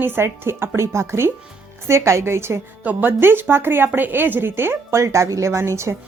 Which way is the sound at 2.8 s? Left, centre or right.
Right.